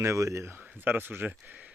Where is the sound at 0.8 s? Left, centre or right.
Right.